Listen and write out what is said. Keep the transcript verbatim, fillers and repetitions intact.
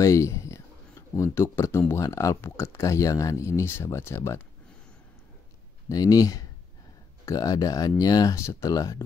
Untuk pertumbuhan alpukat kahyangan ini sahabat-sahabat. Nah, ini keadaannya setelah.